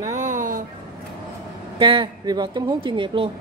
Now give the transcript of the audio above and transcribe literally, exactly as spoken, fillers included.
Nó K reverb chống hú chuyên nghiệp luôn.